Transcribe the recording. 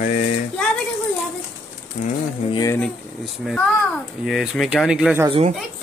यहाँ पे देखो, यहाँ पे। ये इसमें क्या निकला शाजू?